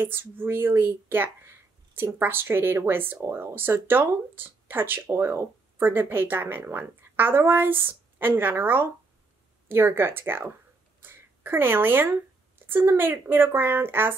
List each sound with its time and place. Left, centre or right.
0.0 s speech: right